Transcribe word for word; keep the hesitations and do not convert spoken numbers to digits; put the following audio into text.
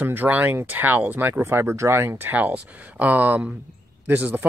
Some drying towels, microfiber drying towels. Um, this is the